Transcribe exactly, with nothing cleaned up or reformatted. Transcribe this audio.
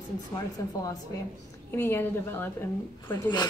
And smarts in philosophy, he began to develop and put together.